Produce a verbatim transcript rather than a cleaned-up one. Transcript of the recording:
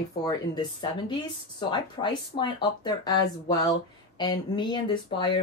For in the seventies. So I priced mine up there as well. And me and this buyer